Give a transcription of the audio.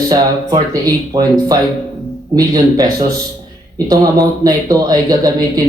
Sa 48.5 million pesos. Itong amount na ito ay gagamitin.